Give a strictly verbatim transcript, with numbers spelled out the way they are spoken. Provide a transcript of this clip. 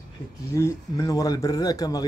حيت اللي من ورا البراكه ما.